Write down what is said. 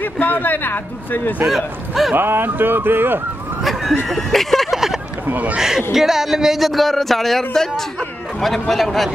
पाउलाइन हात दुख्छ यो। 1 2 3 go. केटाहरूले बेइज्जत गरेर छाडे यार। मैले पहिला उठाएँ।